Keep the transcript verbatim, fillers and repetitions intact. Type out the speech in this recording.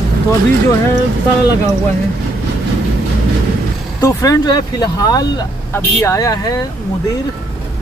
तो अभी जो है ताला लगा हुआ है। तो फ्रेंड जो है फ़िलहाल अभी आया है मुदीर।